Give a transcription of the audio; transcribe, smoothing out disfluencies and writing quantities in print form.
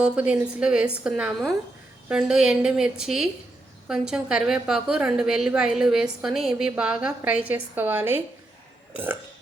పోపు దినుసులు వేసుకుందాము. 2 ఎండుమిర్చి, కొంచెం కరివేపాకు, 2 వెల్లుల్లిపాయలు వేసుకొని ఇవి బాగా ఫ్రై చేసుకోవాలి.